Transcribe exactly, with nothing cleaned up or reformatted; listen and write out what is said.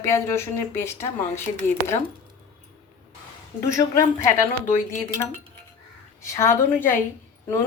পেঁয়াজ রসুনের পেস্টটা মাংসে দিয়ে দিলাম। দুশো গ্রাম ফ্যাটানো দই দিয়ে দিলাম। স্বাদ অনুযায়ী নুন।